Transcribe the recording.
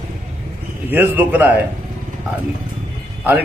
हेच दुखणं आहे आणि.